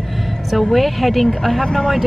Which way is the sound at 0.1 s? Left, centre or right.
Centre.